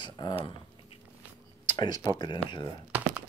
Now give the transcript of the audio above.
I just poke it into the